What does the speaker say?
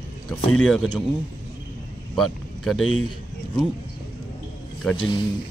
Ka failure ka jong u bad ka dei ruh ka jing.